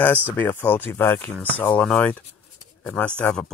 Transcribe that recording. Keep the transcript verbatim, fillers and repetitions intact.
Has to be a faulty vacuum solenoid. It must have a